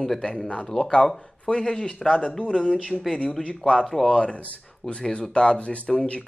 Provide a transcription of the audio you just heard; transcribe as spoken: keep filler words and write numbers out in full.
Um determinado local foi registrada durante um período de quatro horas. Os resultados estão indicados.